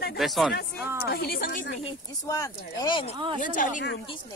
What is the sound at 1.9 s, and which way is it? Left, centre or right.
Speech, centre.